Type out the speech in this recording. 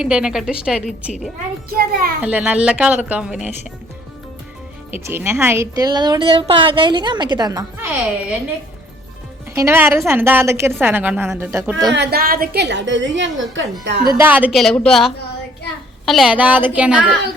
എന്നെക്കാട്ടും ഇഷ്ടമായിട്ട് ഇച്ചിരി അല്ലേ, നല്ല കളർ കോമ്പിനേഷൻ. ഇച്ചി പിന്നെ ഹൈറ്റ് ഉള്ളത് കൊണ്ട് ചിലപ്പോൾ പാകായില്ലെങ്കിൽ അമ്മയ്ക്ക് തന്നോ. പിന്നെ വേറൊരു സാധനം, ദാദയ്ക്ക് ഒരു സാധനം കൊണ്ടുവന്നിട്ട് കേട്ടോ കുട്ടു. അതൊക്കെയല്ല, ഇത് ഞങ്ങൾക്ക്. ഇത് ദാദക്കല്ലേ കുട്ടുവാ? അല്ലേ, ദാദക്കാണ് അത്.